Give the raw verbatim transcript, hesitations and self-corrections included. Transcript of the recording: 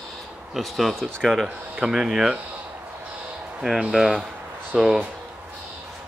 of stuff that's gotta come in yet. And uh, so.